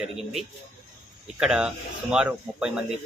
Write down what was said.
జరిగింది. ఇక్కడ సుమారు 30 మంది.